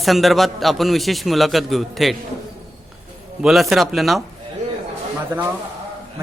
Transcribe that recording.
संदर्भात आपण विशेष मुलाखत घेऊ थेट. बोला सर, आपलं नाव? माझं नाव.